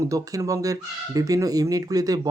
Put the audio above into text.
দক্ষিণবঙ্গের বিভিন্ন ইউনিটগুলিতে।